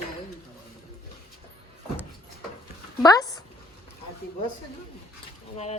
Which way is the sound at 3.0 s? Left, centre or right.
Centre.